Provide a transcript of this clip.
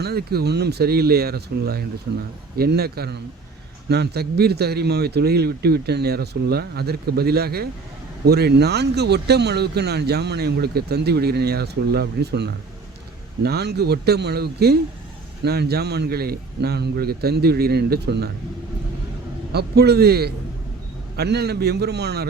மனதுக்கு ஒன்றும் சரியில்லை யா ரசூலுல்லாஹ் என்று சொன்னார். என்ன காரணம்? நான் தக்பீர் தஹ்ரீமாவை தொழுகையில் விட்டுவிட்டேன் யா ரசூலுல்லாஹ், அதற்கு பதிலாக ஒரு 4 ஒட்டம் அளவுக்கு நான் ஜாமானை உங்களுக்கு தந்து விடுகிறேன் யா ரசூலுல்லாஹ் அப்படின்னு சொன்னார். 4 ஒட்டம் அளவுக்கு நான் ஜாமான்களை நான் உங்களுக்கு தந்து விடுகிறேன் என்று சொன்னார். அப்பொழுது அண்ணல் நபி எம்பெருமானார்.